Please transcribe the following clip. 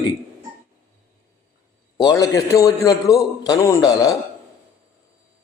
వాళ్ళకి ఇష్టం వచ్చినట్లు తను ఉండాలా?